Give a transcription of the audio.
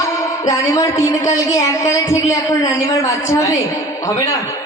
রানীমার তিন কাল গিয়ে এক কালে ঠেকলো, এখন রানীমার বাচ্চা হবে? হবে না।